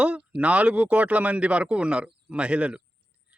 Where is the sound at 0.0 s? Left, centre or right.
Right.